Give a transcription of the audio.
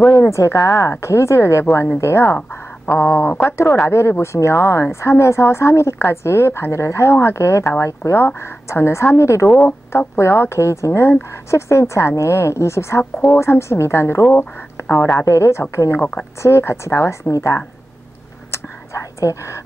이번에는 제가 게이지를 내보았는데요. 꽈트로 라벨을 보시면 3에서 4mm까지 바늘을 사용하게 나와 있고요. 저는 4mm로 떴고요. 게이지는 10cm 안에 24코 32단으로 라벨에 적혀 있는 것 같이 나왔습니다. 자, 이제